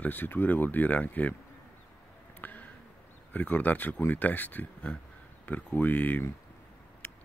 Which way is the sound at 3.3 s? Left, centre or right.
Left.